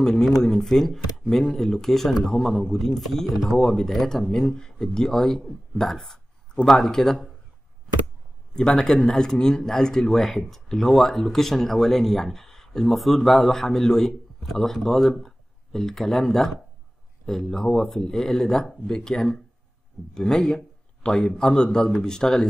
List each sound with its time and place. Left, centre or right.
0.0 s speech: centre
8.5 s speech: centre